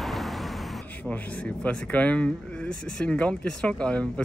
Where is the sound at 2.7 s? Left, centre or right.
Right.